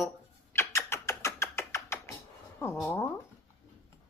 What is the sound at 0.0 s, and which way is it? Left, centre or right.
Rodents, centre.